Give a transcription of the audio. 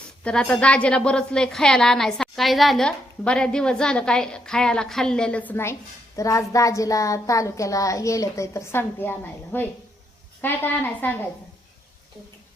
तर आता दाजीला बरंच लय खायला आणायचं. काय झालं, बऱ्याच दिवस झालं काय खायला खाल्लेलंच नाही. तर आज दाजीला तालुक्याला गेले तर सांगते आणायला. होय, काय काय आणायला सांगायचं?